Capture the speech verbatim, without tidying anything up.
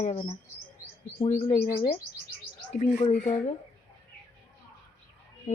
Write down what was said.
যাবে না। কুঁড়িগুলো এইভাবে টিপিং করে দিতে হবে।